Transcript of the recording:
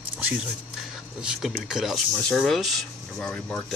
Excuse me. This is going to be the cutouts for my servos. I've already marked